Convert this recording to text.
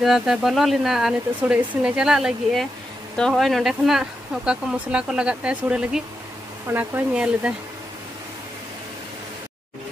ᱫᱟᱫᱟ ᱵᱚᱞᱚ ᱞᱮᱱᱟ ᱟᱨ ᱱᱤᱛᱚᱜ ᱥᱳᱲᱮ ᱤᱥᱤᱱᱮ ᱪᱟᱞᱟᱜ ᱞᱟᱹᱜᱤᱫ ᱮ᱾ ᱛᱚ ᱦᱚᱸᱜᱼᱚᱭ ᱱᱚᱸᱰᱮ ᱠᱷᱚᱱᱟᱜ ᱚᱠᱟ ᱠᱚ ᱢᱚᱥᱞᱟ ᱠᱚ ᱞᱟᱜᱟᱜ ᱛᱟᱭᱟ ᱥᱳᱲᱮ ᱞᱟᱹᱜᱤᱫ, ᱚᱱᱟ ᱠᱚᱭ ᱧᱮᱞ ᱮᱫᱟ᱾